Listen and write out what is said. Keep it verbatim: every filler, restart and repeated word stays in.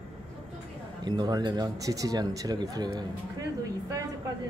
인도를 하려면 지치지 않는 체력이 필요해요. 그래도 이 사이즈까지.